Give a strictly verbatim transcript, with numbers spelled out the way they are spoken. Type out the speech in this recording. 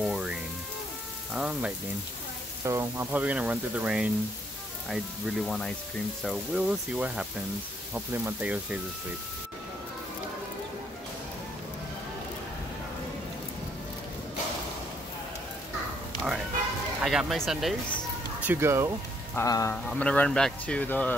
Pouring. Um, lightning. So I'm probably gonna run through the rain. I really want ice cream, so we will see what happens. Hopefully Mateo stays asleep. All right, I got my sundaes to go. Uh, I'm gonna run back to the